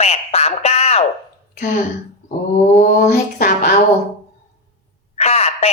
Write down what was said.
839 ค่ะ โอ้ ให้สับเอา ค่ะ